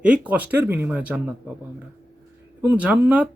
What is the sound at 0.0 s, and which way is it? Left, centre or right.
A man's voice, centre.